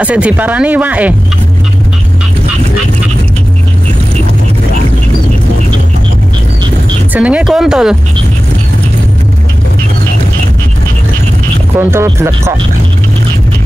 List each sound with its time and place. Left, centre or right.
0.0 s speech: centre
7.2 s speech: centre
11.8 s speech: centre